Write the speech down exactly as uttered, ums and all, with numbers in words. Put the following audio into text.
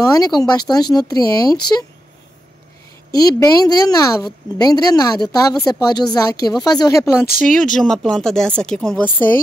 Com bastante nutriente e bem drenado, bem drenado, tá? Você pode usar aqui, eu vou fazer o replantio de uma planta dessa aqui com vocês.